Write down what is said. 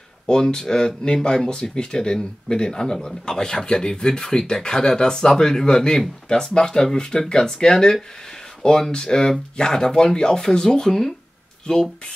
Und nebenbei muss ich mich ja mit den anderen Leuten. Aber ich habe ja den Winfried, der kann ja das Sabbeln übernehmen. Das macht er bestimmt ganz gerne. Und ja, da wollen wir auch versuchen, so.